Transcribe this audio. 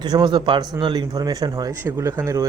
যে সমস্ত personal information হয় সেগুলো এখানে রয়েছে।